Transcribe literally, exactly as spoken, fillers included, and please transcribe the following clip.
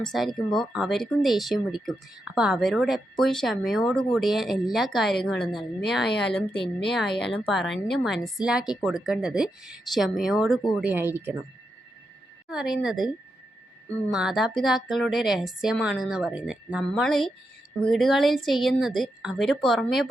സംസാരിക്കുമ്പോൾ അവർക്കും ദേഷ്യം പിടിക്കും. അപ്പോൾ അവരോട് എപ്പോഴും ക്ഷമയോടു കൂടിയ എല്ലാ കാര്യങ്ങളും നന്മയായാലും തിന്മയായാലും പറഞ്ഞ് മനസ്സിലാക്കി കൊടുക്കേണ്ടത് ക്ഷമയോടു കൂടിയായിരിക്കണം. എന്ന് പറയുന്നത് മാതാപിതാക്കളുടെ രഹസ്യമാണെന്ന് പറയുന്നത്. നമ്മൾ വീടുകളിൽ ചെയ്യുന്നത് അവർ പുറമേ.